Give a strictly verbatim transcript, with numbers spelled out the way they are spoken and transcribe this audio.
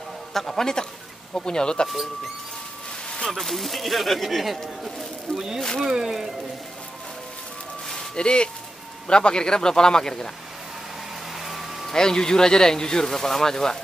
Tak, apa nih, Tak? Oh, punya lu, Tak. Ada bunyinya lagi. Bunyinya gue. Jadi berapa kira-kira, berapa lama kira-kira? Ayo yang jujur aja deh, yang jujur berapa lama coba.